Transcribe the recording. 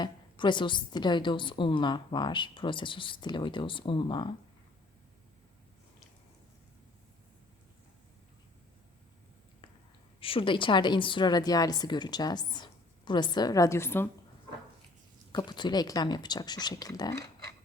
Processus styloideus ulna var. Processus styloideus ulna. Şurada içeride insula radialis'i göreceğiz. Burası radius'un kaputuyla eklem yapacak şu şekilde.